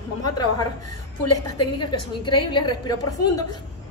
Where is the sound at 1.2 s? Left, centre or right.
Left.